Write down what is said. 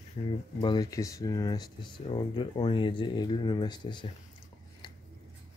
Çünkü Balıkesir Üniversitesi oldu. 17 Eylül Üniversitesi.